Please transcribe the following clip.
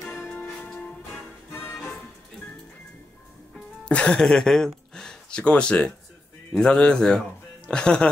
지꼬모 씨 인사 좀 해주세요.